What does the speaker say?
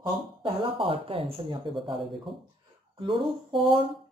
हम पहला पार्ट का आंसर यहाँ पे बता रहे हैं। देखो, क्लोरोफॉर्म।